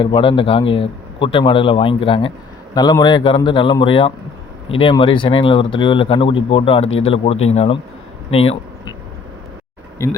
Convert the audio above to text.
ஏற்பாடாக இந்த காங்கேய குட்டை மாடுகளை வாங்கிக்கிறாங்க. நல்ல முறையாக கறந்து நல்ல முறையாக இதே மாதிரி சினை நிலவரத்துலையோ இல்லை கன்றுக்குட்டி போட்டு அடுத்த இதில் கொடுத்தீங்கனாலும் நீங்கள் இந்த.